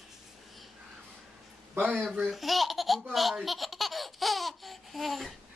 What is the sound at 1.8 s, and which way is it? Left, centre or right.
Speech, right.